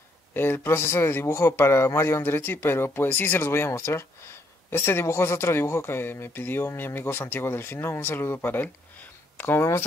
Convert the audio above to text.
El proceso de dibujo para Mario Andretti, pero pues sí se los voy a mostrar. Este dibujo es otro dibujo que me pidió mi amigo Santiago Delfino, un saludo para él. Como vemos,